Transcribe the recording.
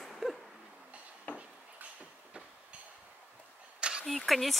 И, конечно,